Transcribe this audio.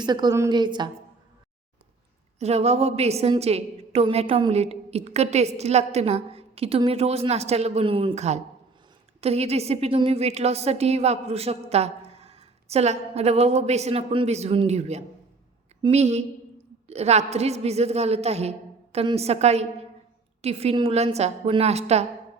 करून घ्यायचा. रवा व बेसनचे टोमॅटो ऑमलेट इतकं टेस्टी लागते ना की तुम्ही रोज नाश्त्याला बनवून खाल. तर ही रेसिपी तुम्ही वेट लॉससाठीही वापरू शकता. चला, रवा व बेसन आपण भिजवून घेऊया. मीही रात्रीच भिजत घालत आहे, कारण सकाळी टिफिन मुलांचा व नाश्ता.